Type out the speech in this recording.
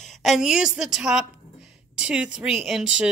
And use the top 2-3 inches.